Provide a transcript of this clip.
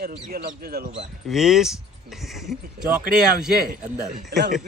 રૂપિયો લખજો જલુભા. 20. ચોકડી આવશે અંદર.